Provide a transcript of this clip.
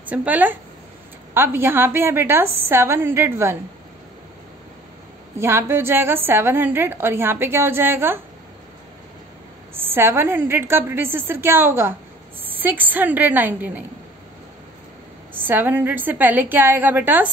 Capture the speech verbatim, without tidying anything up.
Simple है। अब यहाँ पे है बेटा seven hundred one, यहाँ पे हो जाएगा सेवन हंड्रेड और यहाँ पे क्या हो जाएगा, सेवन हंड्रेड का प्रीडिसेसर क्या होगा, six hundred ninety nine. Seven hundred से पहले क्या आएगा बेटा?